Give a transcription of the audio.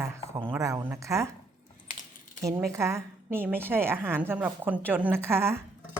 ของเรานะคะ เห็นไหมคะ นี่ไม่ใช่อาหารสำหรับคนจนนะคะ